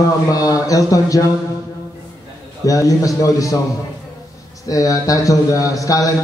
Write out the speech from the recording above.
From Elton John. Yeah, you must know this song. It's titled Skyline.